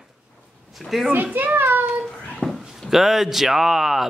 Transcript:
Sit down. Sit down. Good job.